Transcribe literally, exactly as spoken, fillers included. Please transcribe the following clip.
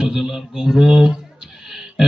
উপজেলার গৌরব।